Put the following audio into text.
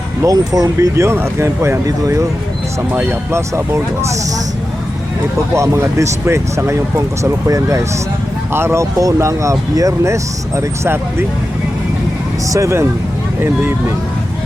Long form video at ngayon po ay andito tayo sa Maya Plaza Burgos. Ito po ang mga display sa ngayon pong kasalukuyan, guys. Araw po ng Biyernes at exactly 7 in the evening.